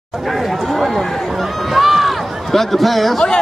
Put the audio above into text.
Back to pass.